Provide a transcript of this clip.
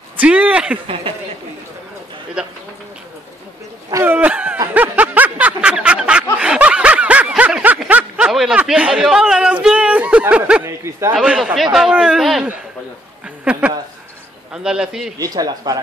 Sí. Abre los pies, Mario. ¡Abre los pies! Abre el cristal. Abre los pies al cristal. Ándale así. Y échalas para